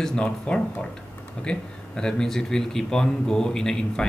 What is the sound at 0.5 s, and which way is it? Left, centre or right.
Speech, left.